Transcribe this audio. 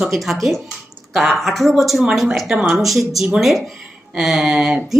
থাকে। 18 বছর মানে একটা মানুষের জীবনের।